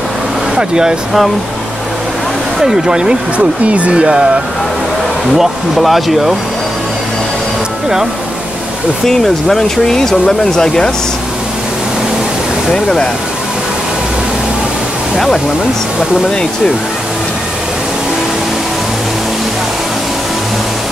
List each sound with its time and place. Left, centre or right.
0.6 s speech: centre
2.6 s speech: centre
3.3 s speech: right
5.3 s speech: centre
9.0 s speech: centre
12.7 s speech: centre
15.1 s speech: centre